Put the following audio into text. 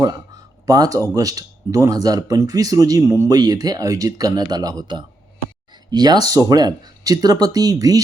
5 August 2025 रोजी मुंबई येथे आयोजित करण्यात आला होता. या सोहळ्यात चित्रपती व्ही.